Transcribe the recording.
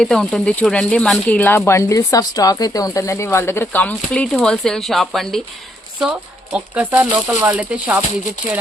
అయితే ఉంటుంది చూడండి. మనకి ఇలా bundles of stock అయితే ఉంటుందండి. వాళ్ళ దగ్గర complete wholesale shop అండి. సో ఒక్కసారి లోకల్ వాళ్ళైతే షాప్ విజిట్ చేయడానికి.